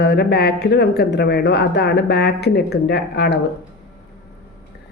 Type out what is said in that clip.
അതിന്റെ ബാക്കിൽ നമുക്ക് എത്ര വേണോ അതാണ് ബാക്ക് നെക്കിന്റെ അളവ്.